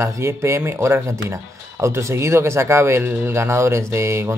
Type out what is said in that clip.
Las 10 pm hora argentina. Autoseguido que se acabe el ganadores de.